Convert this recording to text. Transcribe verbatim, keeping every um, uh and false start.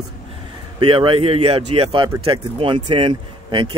But yeah, right here you have G F I protected one ten and K.